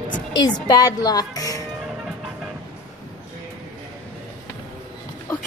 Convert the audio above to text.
Is bad luck.